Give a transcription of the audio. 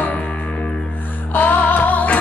All.